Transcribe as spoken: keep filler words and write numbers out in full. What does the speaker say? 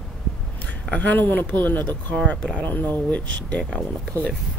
I kinda wanna pull another card, but I don't know which deck I wanna pull it from.